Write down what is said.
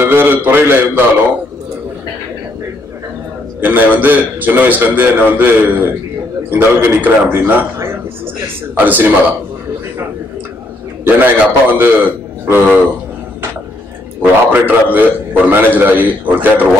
வெவ்வேறு துறையில இருந்தாலும் என்னை வந்து சின்ன வயசுல இருந்து என்னை வந்து இந்த அளவுக்கு நிக்கிறேன் அப்படின்னா அது சினிமா தான். ஏன்னா எங்க அப்பா வந்து ஒரு ஆபரேட்டரா இருந்து ஒரு மேனேஜர் ஆகி ஒரு தியேட்டர்.